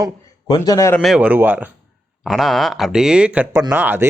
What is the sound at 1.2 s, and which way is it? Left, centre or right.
Speech, right.